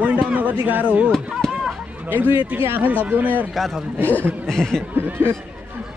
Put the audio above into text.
Point आउन कति गाह्रो हो। एक दुई यत्तिकै आँखाले थप्देऊ न यार। कहाँ थप्ने?